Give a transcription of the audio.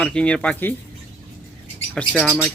মার্কিংয়ের পাখি আসছে। আমার।